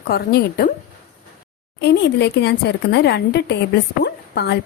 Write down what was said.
കുറഞ്ഞു കിട്ടും. ഇനി ഇതിലേക്ക് ഞാൻ ചേർക്കുന്ന 2 ടേബിൾ സ്പൂൺ പാൽ.